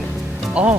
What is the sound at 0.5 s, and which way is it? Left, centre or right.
Speech, centre.